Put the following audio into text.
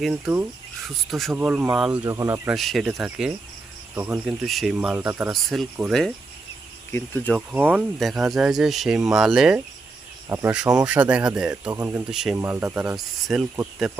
কিন্তু সুস্থ সবল মাল যখন আপনার শেডে থাকে তখন কিন্তু সেই মালটা তারা সেল করে, কিন্তু যখন দেখা যায় যে সেই মালে আপনার সমস্যা দেখা দেয় তখন কিন্তু সেই মালটা তারা সেল করতে।